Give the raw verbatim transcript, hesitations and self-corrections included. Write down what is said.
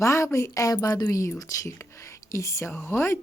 Вами Еммануїлчик. І сьогодні